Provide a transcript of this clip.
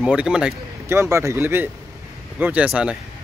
Dimapur te kiman bar thakile bi ekbar jai sa nai.